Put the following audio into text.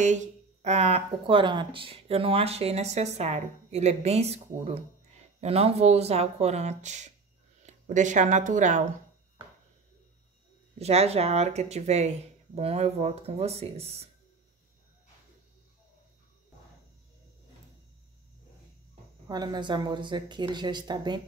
O corante, eu não achei necessário. Ele é bem escuro. Eu não vou usar o corante. Vou deixar natural. Já, já, a hora que tiver bom, eu volto com vocês. Olha, meus amores, aqui ele já está bem